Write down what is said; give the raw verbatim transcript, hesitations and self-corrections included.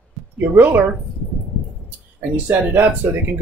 your ruler and you set it up so they can